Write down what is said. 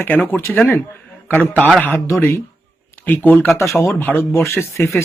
কেন করছে জানেন? কারণ তার হাত ধরেই এই কলকাতা শহর ভারতবর্ষের সেফেস্ট।